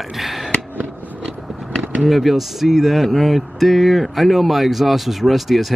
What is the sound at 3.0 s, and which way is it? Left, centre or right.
Speech, centre.